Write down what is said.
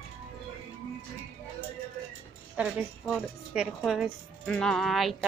Tal vez por ser jueves no hay.